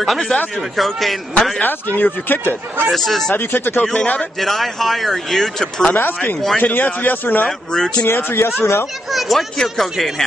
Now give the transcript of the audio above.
I'm just asking. Cocaine. I'm just asking you if you kicked it. Have you kicked a cocaine habit? Did I hire you to prove I'm asking. Can you answer yes or no? Can you answer yes or no? What cocaine habit?